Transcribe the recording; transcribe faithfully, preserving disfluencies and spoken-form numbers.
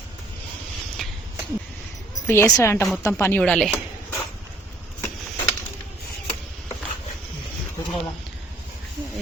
ఇప్పుడు చేస్తాడంట మొత్తం పని చూడాలి.